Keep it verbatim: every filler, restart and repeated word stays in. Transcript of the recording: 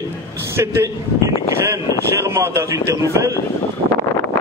C'était une graine germant dans une terre nouvelle.